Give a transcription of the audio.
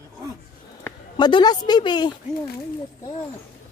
Madulas, baby. Kaya, ingat ka.